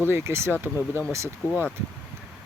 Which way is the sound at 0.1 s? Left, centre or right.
Right.